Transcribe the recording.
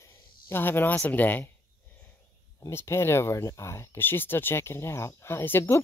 Y'all have an awesome day. I miss Panda over an eye, because she's still checking it out. Huh? It's a good.